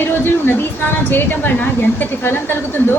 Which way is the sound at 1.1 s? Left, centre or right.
Left.